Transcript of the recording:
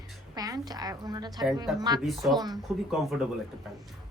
Pant আর ওনাটা থাকবে প্যান্টটা খুবই সফট, মাখন। খুবই কমফোর্টেবল একটা প্যান্ট।